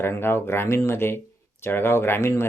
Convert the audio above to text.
धरणगाव ग्रामीणमध्ये, जळगाव ग्रामीणमध्ये.